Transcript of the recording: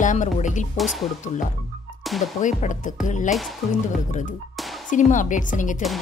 Glamour உடையில் போஸ் கொடுத்துள்ளார். இந்த புகைப்படத்துக்கு லைக்ஸ் குவிந்து வருகிறது. சினிமா அப்டேட்ஸை நீங்கள் தெரிஞ்சு.